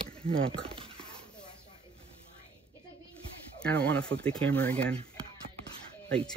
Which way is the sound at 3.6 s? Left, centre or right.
Centre.